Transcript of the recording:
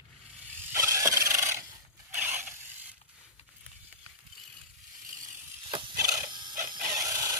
(no speech)